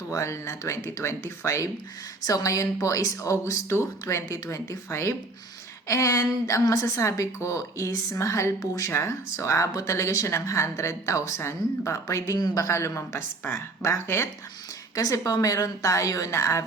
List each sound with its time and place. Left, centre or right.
0.1 s a woman's voice: left
14.9 s a woman's voice: left